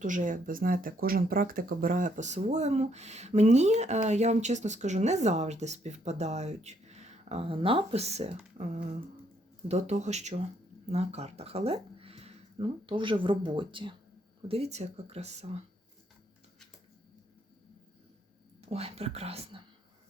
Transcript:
Уже, якби, знаєте, кожен практик обирає по-своєму. Мені, я вам чесно скажу, не завжди співпадають написи до того, що на картах. Але, ну, то вже в роботі. Подивіться, яка краса. Ой, прекрасно.